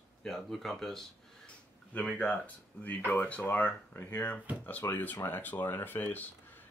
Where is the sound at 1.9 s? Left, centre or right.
Centre.